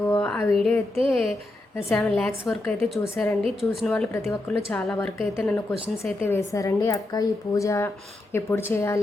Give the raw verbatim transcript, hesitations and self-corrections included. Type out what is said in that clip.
ఆ వీడియో అయితే సెవెన్ ల్యాక్స్ వరకు అయితే చూసారండి. చూసిన వాళ్ళు ప్రతి ఒక్కళ్ళు చాలా వరకు అయితే నన్ను క్వశ్చన్స్ అయితే వేశారండి. అక్క, ఈ పూజ ఎప్పుడు చేయాలి?